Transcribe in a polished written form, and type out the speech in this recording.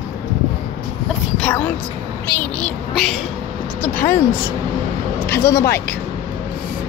A few pounds, maybe. It depends. Depends on the bike.